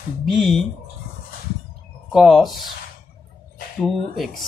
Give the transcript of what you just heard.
B cos 2x।